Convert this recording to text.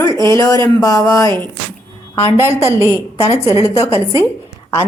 ఏలోరెంబావాయ్. ఆండాళ్ తల్లి తన చెల్లెలతో కలిసి.